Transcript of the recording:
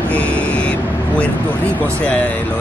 Que Puerto Rico, o sea,